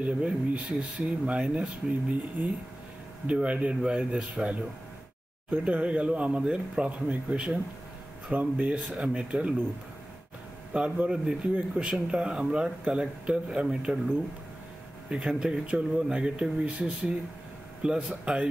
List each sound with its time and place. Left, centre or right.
0.0 s speech: right
5.6 s speech: right
10.7 s speech: centre